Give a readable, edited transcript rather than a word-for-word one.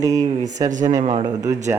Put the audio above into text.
ವಿಸರ್ಜನೆ ಮಾಡೋದು.